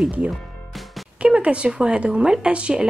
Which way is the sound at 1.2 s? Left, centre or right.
Right.